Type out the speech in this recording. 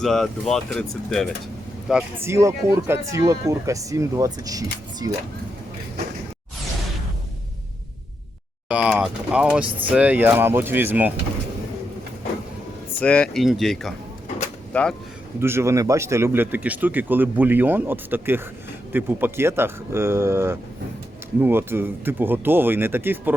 За 2,39. Так, ціла курка 7,26. Ціла. Так, а ось це я, мабуть, візьму. Це індійка. Так? Дуже вони, бачите, люблять такі штуки, коли бульйон от в таких, типу, пакетах, ну от, типу, готовий, не такий в